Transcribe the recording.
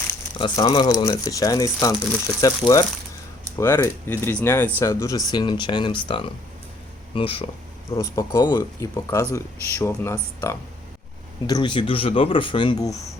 А саме головне — це чайний стан, тому що це пуер. Пуери відрізняються дуже сильним чайним станом. Ну що, розпаковую і показую, що в нас там. Друзі, дуже добре, що він був.